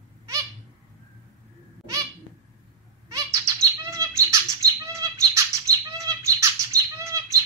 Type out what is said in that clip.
(no speech)